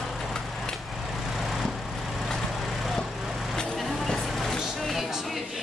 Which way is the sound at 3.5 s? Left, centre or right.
Centre.